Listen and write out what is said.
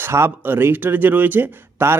Sub registrar যে রয়েছে তার।